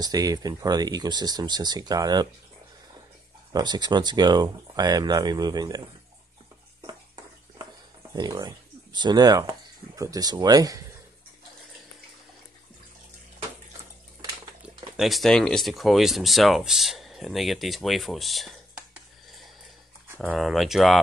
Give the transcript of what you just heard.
They've been part of the ecosystem since it got up about 6 months ago. I am not removing them. Anyway, so now put this away. Next thing is the Koies themselves, and they get these wafers. I drop